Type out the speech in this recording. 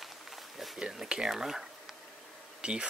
Got to get in the camera.